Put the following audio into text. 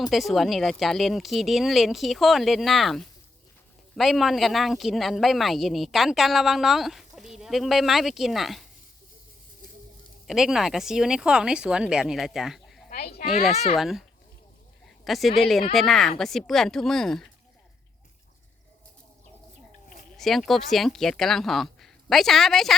แต่สวนนี่ละจ้ะเล่นขี้ดินเล่นขี้โคลนเล่นน้ำ ใบมอนก็นั่งกินอันใบใหม่อยู่นี่กันกันระวังน้อง ดึงใบไม้ไปกินน่ะ ก็เด็กหน่อยก็สิอยู่ในคลองในสวนแบบนี้ละจ้ะ นี่แหละสวน ก็สิได้เล่นแต่น้ำก็สิเปื้อนทุกมือ เสียงกบเสียงเกียดกำลังห้องใบชาใบชา